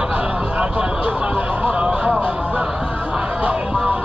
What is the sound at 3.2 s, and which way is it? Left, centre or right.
Music, right.